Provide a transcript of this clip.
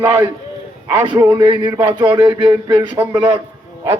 নাই। আসুন এই নির্বাচন, এই বিএনপির সম্মেলন।